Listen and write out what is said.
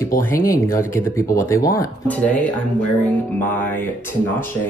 People hanging, gotta give the people what they want. Today I'm wearing my Tinashe.